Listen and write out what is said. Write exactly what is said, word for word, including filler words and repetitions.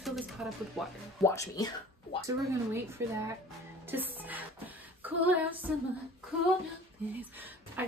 Fill this pot up with water. Watch me. So we're gonna wait for that to cool down, simmer, cool down, please. I